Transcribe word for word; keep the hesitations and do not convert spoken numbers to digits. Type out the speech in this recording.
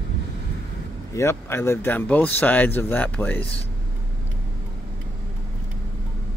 Yep, I lived on both sides of that place.